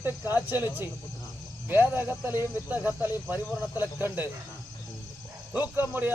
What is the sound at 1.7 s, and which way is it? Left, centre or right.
Speech, right.